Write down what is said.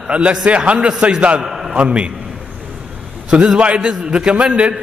let's say 100 sajdas on me. So this is why it is recommended.